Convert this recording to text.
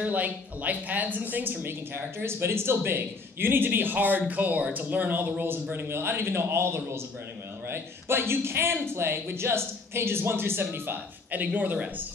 Like life paths and things for making characters, but it's still big. You need to be hardcore to learn all the rules in Burning Wheel. I don't even know all the rules of Burning Wheel, right? But you can play with just pages 1 through 75 and ignore the rest.